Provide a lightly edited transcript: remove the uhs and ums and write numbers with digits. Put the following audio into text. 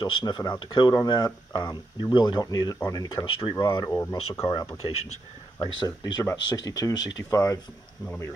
Still sniffing out the code on that. You really don't need it on any kind of street rod or muscle car applications. Like I said, these are about 62, 65 millimeters.